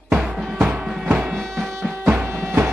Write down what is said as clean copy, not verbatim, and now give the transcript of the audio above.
(no speech)